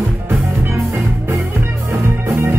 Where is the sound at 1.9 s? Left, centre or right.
Right.